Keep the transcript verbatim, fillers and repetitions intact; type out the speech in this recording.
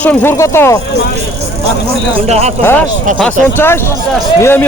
Four কত? হ্যাঁ, পাঁচ পঞ্চাশ।